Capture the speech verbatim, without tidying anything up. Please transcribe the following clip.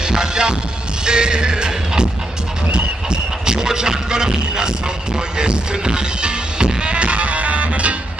Yeah, yeah. Trojan gonna kill us some boy, yes, tonight.